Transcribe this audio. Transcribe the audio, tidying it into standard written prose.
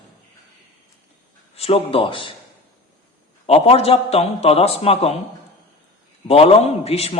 শ্লোক 10। অপর্যাপ্তং তদস্মাকং বলং ভীষ্ম।